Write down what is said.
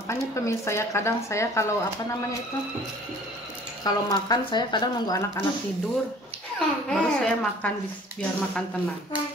Makanya pemirsa ya, kadang saya kalau apa namanya itu, kalau makan saya kadang nunggu anak-anak tidur baru saya makan biar makan tenang.